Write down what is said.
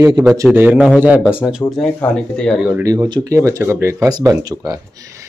कि बच्चे देर ना हो जाए, बस ना छूट जाए। खाने की तैयारी ऑलरेडी हो चुकी है, बच्चों का ब्रेकफास्ट बन चुका है।